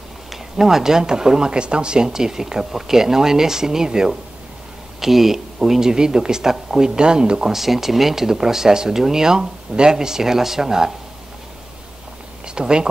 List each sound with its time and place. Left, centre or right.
0.3 s speech: centre
7.5 s speech: centre
12.5 s speech: centre